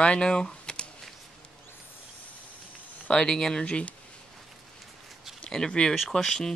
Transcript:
Rhino, Fighting Energy, Interviewer's Question.